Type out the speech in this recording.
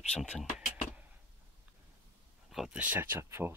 Something I've got this set up for.